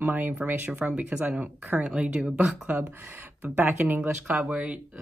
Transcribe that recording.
my information from because I don't currently do a book club. But back in English club where